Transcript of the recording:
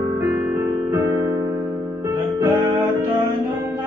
Nagtatanong.